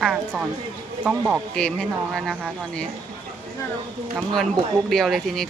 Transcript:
อ่ะสอนต้องบอกเกมให้น้องแล้วนะคะ ตอนนี้ น้ำเงินบุกลูกเดียวเลยทีนี้